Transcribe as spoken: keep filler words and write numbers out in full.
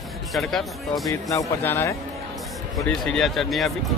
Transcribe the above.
चढ़कर। तो अभी इतना ऊपर जाना है, थोड़ी सीढ़ियाँ चढ़नी है अभी।